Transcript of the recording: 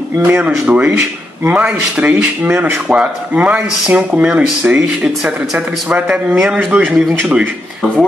Menos 2, mais 3, menos 4, mais 5, menos 6, etc, etc. Isso vai até menos 2022. Eu vou